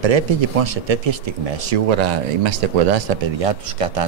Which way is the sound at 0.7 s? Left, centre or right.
Right.